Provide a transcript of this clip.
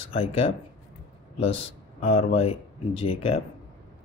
I cap plus ry j cap.